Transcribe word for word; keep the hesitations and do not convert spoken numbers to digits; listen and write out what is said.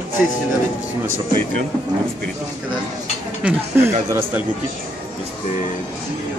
Sí, sí, David. Es nuestro Patreon, Espíritu. Acá atrás está el Wookiee. Este,